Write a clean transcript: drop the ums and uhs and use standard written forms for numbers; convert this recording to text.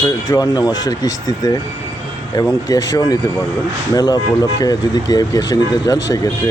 54 মাসের কিস্তিতে এবং ক্যাশেও নিতে পারবেন। মেলা উপলক্ষে যদি কেউ ক্যাশে নিতে চান, সেক্ষেত্রে।